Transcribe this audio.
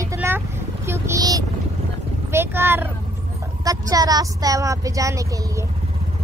इतना, क्योंकि बेकार कच्चा रास्ता है वहाँ पे जाने के लिए।